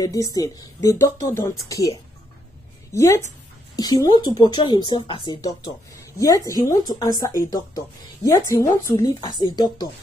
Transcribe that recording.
This thing, the doctor don't care. Yet he want to portray himself as a doctor. Yet he want to answer a doctor. Yet he want to live as a doctor.